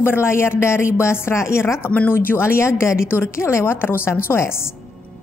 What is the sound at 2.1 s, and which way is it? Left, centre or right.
A woman's voice, left.